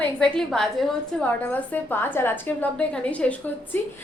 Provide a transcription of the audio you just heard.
Exactly বাজে হচ্ছে 12টা বাজতে 5, আর আজকের ব্লগটা এখানেই শেষ করছি।